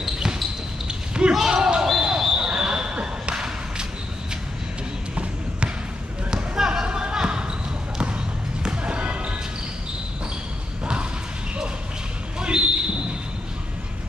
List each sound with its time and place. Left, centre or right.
0.0 s basketball bounce: centre
2.0 s a sound: centre
6.3 s basketball bounce: centre
8.6 s basketball bounce: right
12.4 s basketball bounce: right